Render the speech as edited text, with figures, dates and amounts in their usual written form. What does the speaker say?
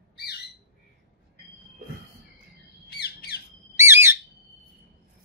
(no speech)